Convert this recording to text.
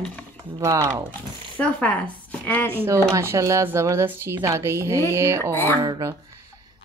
Wow, so fast and so माशाल्लाह ज़बरदस्त चीज़ आ गई है ये। और।